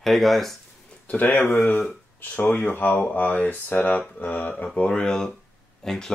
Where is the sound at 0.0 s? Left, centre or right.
Centre.